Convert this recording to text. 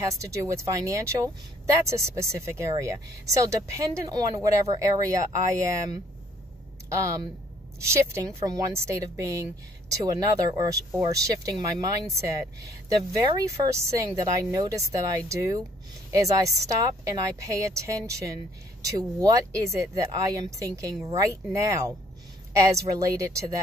Has to do with financial, that's a specific area. So depending on whatever area I am shifting from one state of being to another, or shifting my mindset, the very first thing that I notice that I do is I stop and I pay attention to what is it that I am thinking right now as related to that.